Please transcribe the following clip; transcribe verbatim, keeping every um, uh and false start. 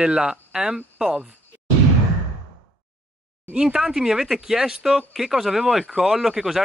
Della M P O V. In tanti mi avete chiesto che cosa avevo al collo, che cos'era.